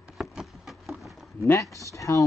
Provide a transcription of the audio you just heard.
Next, how